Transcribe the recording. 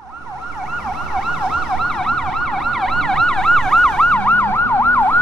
(no speech)